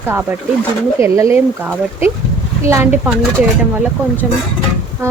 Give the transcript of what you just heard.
కాబట్టి జిమ్కి వెళ్ళలేము కాబట్టి ఇలాంటి పనులు చేయటం వల్ల కొంచెం.